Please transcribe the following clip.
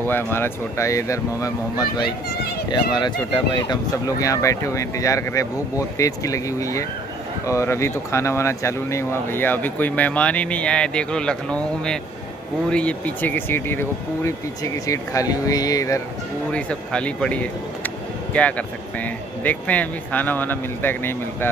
हुआ है हमारा छोटा, ये इधर मोहम्मद भाई, ये हमारा छोटा भाई। तो हम सब लोग यहाँ बैठे हुए इंतज़ार कर रहे हैं। भूख बहुत तेज़ की लगी हुई है और अभी तो खाना वाना चालू नहीं हुआ भैया, अभी कोई मेहमान ही नहीं आया। देख लो लखनऊ में पूरी ये पीछे की सीट, ये देखो पूरी पीछे की सीट खाली हुई है, इधर पूरी सब खाली पड़ी है। क्या कर सकते हैं, देखते हैं अभी खाना वाना मिलता है कि नहीं मिलता।